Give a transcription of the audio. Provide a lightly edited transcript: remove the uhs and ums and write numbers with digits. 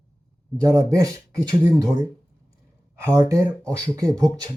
যারা বেশ কিছুদিন ধরে হার্টের অসুখে ভুগছেন।